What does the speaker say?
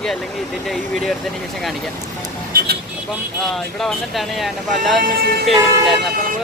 അല്ലെങ്കിൽ ഇതിന്റെ ഈ വീഡിയോ എടുത്തതിന് ശേഷം കാണിക്കാം. അപ്പം ഇവിടെ വന്നിട്ടാണ് ഞാൻ, അപ്പോൾ അല്ലാതെ ഒന്നും ഷൂട്ട് ചെയ്തിട്ടില്ലായിരുന്നു. അപ്പം നമുക്ക്.